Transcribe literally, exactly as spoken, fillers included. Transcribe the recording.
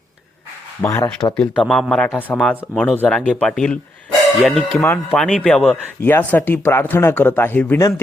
महाराष्ट्रातील तमाम मराठा समाज मनोज जरांगे पाटील यांनी किमान पाणी प्यावं यासाठी प्रार्थना करत आहे, विनंती.